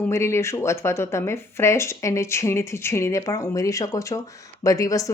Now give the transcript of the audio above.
ઉમેરી લેશું અથવા તો તમે ફ્રેશ એને છીણીથી છીણીને પણ ઉમેરી શકો છો. બધી વસ્તુ.